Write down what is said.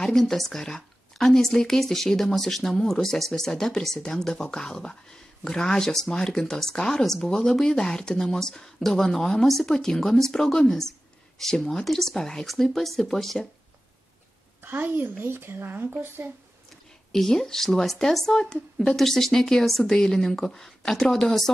Marginta skara. Anais laikais išeidamos iš namų rusės visada prisidengdavo galvą. Gražios margintos skaros buvo labai vertinamos, dovanojamos ypatingomis progomis. Ši moteris paveikslui pasipuošė. Ką ji laikė rankose? Ji šluostė ąsotį, bet užsišnekėjo su dailininku. Atrodo,